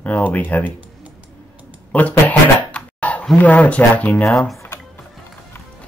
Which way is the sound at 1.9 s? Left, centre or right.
Left.